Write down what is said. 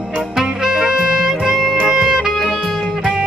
(no speech)